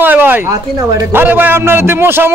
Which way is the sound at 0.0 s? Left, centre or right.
Right.